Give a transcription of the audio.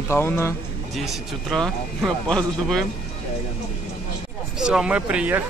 Тауна, 10 утра, мы опаздываем. Все, мы приехали.